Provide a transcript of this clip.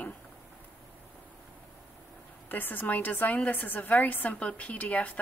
This is my design. This is a very simple PDF.